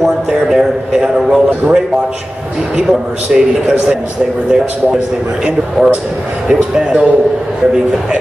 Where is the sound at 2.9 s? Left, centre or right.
Centre.